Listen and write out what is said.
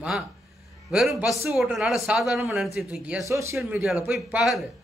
வெறும் பஸ்ஸு ஓட்டுறதுனால சாதாரணமாக நினச்சிட்டு இருக்கியா? சோசியல் மீடியாவில் போய் பாரு.